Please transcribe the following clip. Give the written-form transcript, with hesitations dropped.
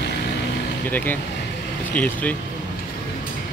ये देखें इसकी हिस्ट्री।